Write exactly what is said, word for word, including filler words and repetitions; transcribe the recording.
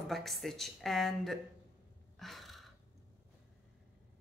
Backstitch, and.